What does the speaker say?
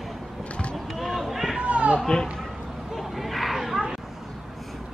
Unlucky.